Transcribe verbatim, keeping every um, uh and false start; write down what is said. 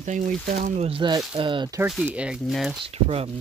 Thing we found was that uh, turkey egg nest from